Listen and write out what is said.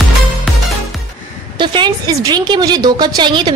तो फ्रेंड्स, इस ड्रिंक के मुझे 2 कप चाहिए, तो।